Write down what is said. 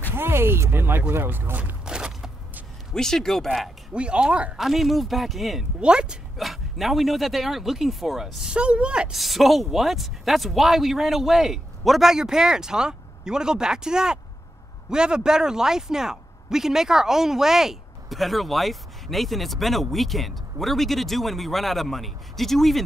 Hey! I didn't like where that was going. We should go back. We are. I may move back in. What? Now we know that they aren't looking for us. So what? So what? That's why we ran away. What about your parents, huh? You want to go back to that? We have a better life now. We can make our own way. Better life? Nathan, it's been a weekend. What are we gonna do when we run out of money? Did you even